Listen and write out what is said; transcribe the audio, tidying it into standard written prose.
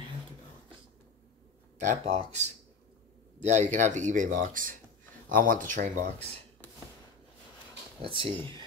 That box. Yeah, you can have the eBay box. I want the train box. Let's see.